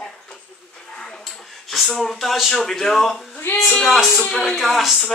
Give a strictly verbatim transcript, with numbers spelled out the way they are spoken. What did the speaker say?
Že jsem vám natáčel video, co dá superkář své.